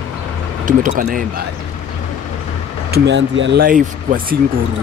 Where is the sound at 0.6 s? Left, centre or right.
Right.